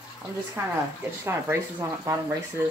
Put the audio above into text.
I just got my braces on, bottom braces.